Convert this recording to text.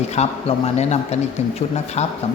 ครับ เรามาแนะนำกันอีกหนึ่งชุดนะครับสำ